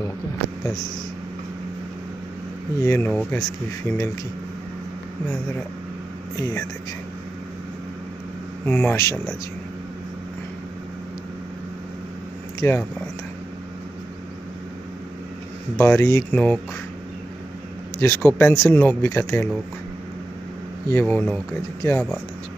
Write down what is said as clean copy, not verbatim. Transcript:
नोक है बस, ये नोक है इसकी फीमेल की। मैं ज़रा ये देखें, माशाल्लाह जी, क्या बात है। बारीक नोक, जिसको पेंसिल नोक भी कहते हैं लोग, ये वो नोक है जी, क्या बात है जी।